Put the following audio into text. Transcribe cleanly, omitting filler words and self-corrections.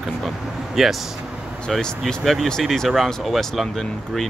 Yes. So this, maybe you see these around sort of West London, Green.